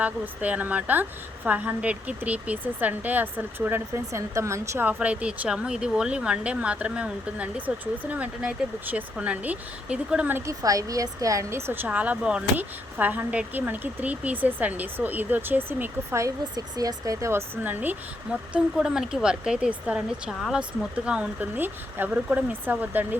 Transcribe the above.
వస్తాయి అన్నమాట. 500కి 3 పీసెస్ అంటే అసలు చూడండి ఫ్రెండ్స్, ఎంత మంచి ఆఫర్ అయితే ఇచ్చాము. ఇది only one day మాత్రమే ఉంటుందండి. సో చూసిన వెంటనే అయితే బుక్ చేసుకోనండి. ఇది కూడా మనకి 5 ఇయర్స్కే అండి. సో చాలా బాగున్నాయి. 500కి మనకి 3 పీసెస్ అండి. సో ఇది వచ్చేసి మీకు 5-6 ఇయర్స్కి అయితే వస్తుందండి. మొత్తం కూడా మనకి వర్క్ అయితే ఇస్తారండి. చాలా స్మూత్గా ఉంటుంది. ఎవరు కూడా మిస్ అవ్వద్దండి.